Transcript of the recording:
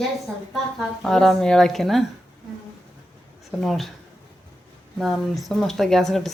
ಆರಾಮ ಹೇಳಕ್ಕಿನ. ಸೊ ನೋಡ್ರಿ, ನಾನು ಸುಮ್ಮ ಅಷ್ಟೇ ಗ್ಯಾಸ್ ಗಟ್ಟಿ.